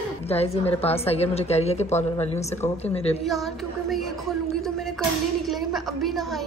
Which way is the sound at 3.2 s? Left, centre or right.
Centre.